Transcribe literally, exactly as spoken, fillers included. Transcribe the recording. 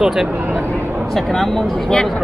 Sort out second-hand ones as well. Yeah.